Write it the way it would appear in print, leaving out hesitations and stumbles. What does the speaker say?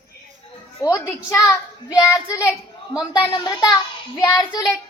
Oh Diksha, we are so late. Mamta, Namrata, we are so late.